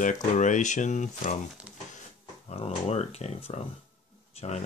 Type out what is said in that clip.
Declaration from, I don't know where it came from, China.